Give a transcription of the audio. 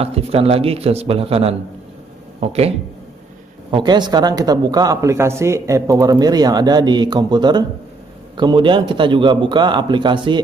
Aktifkan lagi ke sebelah kanan. Oke. Oke, sekarang kita buka aplikasi ApowerMirror yang ada di komputer. Kemudian kita juga buka aplikasi